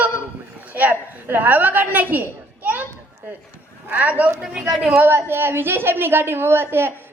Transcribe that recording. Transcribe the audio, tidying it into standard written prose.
સાહેબ, એટલે હવા કાઢ નાખી. કેમ? આ ગૌતમની ગાડી હવા છે, વિજય સાહેબની ગાડી હવા છે.